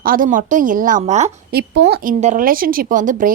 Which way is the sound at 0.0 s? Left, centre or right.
Right.